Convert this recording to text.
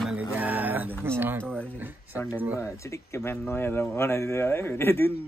Sunday चिटिक्कै बिहान नुहाएर बनाइदियो है फेरि दिन।